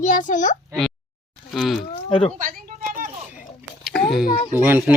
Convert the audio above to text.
আছে ন? এইটো। ইমানখিনি।